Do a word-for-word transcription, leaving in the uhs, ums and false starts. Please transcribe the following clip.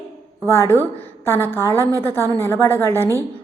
వాడు తన కాళ్ళ మీద తాను నిలబడగలడని.